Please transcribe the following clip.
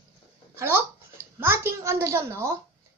ハロー、マーティンジョンの。